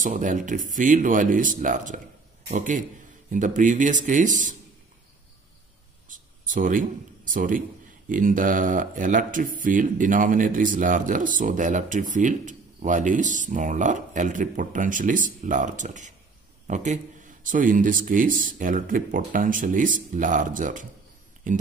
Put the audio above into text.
So the electric field value is larger. Okay. In the previous case, sorry, in the electric field denominator is larger, so the electric field value is smaller, electric potential is larger. Okay. So in this case, electric potential is larger. In